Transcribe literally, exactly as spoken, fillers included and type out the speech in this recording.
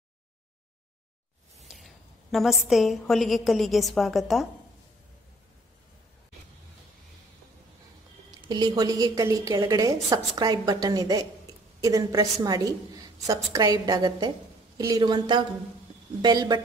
ನಮಸ್ತೆ, ಹೊಲಿಗೆ ಕಲಿಗೆ ಸ್ವಾಗತ. ಇಲ್ಲಿ ಹೊಲಿಗೆ ಕಲಿ ಕೆಳಗಡೆ ಸಬ್ಸ್ಕ್ರೈಬ್ ಬಟನ್ ಇದೆ, ಇದನ್ನು ಪ್ರೆಸ್ ಮಾಡಿ ಸಬ್ಸ್ಕ್ರೈಬ್ಡ್ ಆಗುತ್ತೆ. ಇಲ್ಲಿರುವಂಥ ಬೆಲ್ ಬಟನ್.